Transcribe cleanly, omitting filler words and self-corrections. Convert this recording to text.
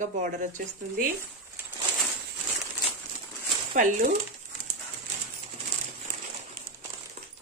Border వచ్చేస్తుంది. పళ్ళు.